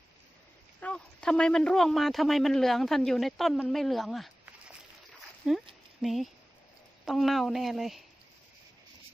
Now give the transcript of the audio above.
เอ้าทำไมมันร่วงมาทำไมมันเหลืองท่านอยู่ในต้นมันไม่เหลืองอ่ะ นี่ ต้องเน่าแน่เลย